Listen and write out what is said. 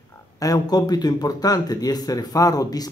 È un compito importante di essere faro di